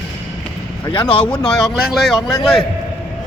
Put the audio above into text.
ขยันออกอาวุธหน่อยออกแรงเลยออกแรงเลย